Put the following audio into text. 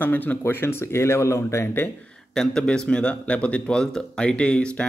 సంబంధించిన క్వశ్చన్స్ ఏ లెవెల్లో ఉంటాయంటే 10th base మీద, లేకపోతే 12th ITI.